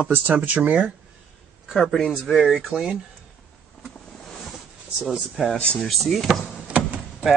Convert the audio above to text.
Compass temperature mirror. Carpeting's very clean. So is the passenger seat.